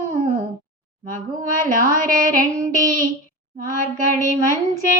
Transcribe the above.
మగువలారరండి Margazhi మంచె.